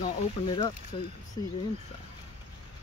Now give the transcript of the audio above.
Gonna open it up so you can see the inside.